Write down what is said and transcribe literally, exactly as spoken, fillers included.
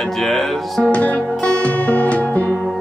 Dièse.